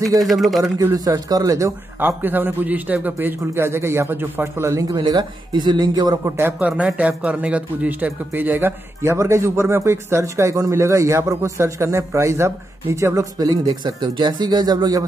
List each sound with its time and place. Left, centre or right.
0.2 s speech: centre
0.9 s speech: right
2.0 s a man's voice: right
4.9 s speech: right
6.2 s a man's voice: right
7.0 s a man's voice: centre; by 15.0 s right